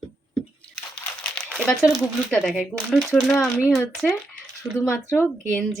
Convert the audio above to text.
এবার চলো গুবলুরটা দেখাই। গুবলুর জন্য আমি হচ্ছে শুধুমাত্র গেঞ্জি।